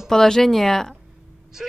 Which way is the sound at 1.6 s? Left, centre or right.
Centre.